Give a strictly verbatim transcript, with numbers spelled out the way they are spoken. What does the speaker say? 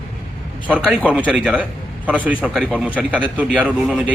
সরকারি কর্মচারী যারা, সরাসরি সরকারি কর্মচারী, তাদের তো ডিআরও রুল অনুযায়ী।